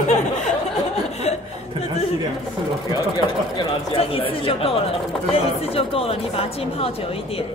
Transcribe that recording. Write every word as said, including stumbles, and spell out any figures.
可能要洗两次哦。要要要拿这一次就够了，这一次就够了。你把它浸泡久一点。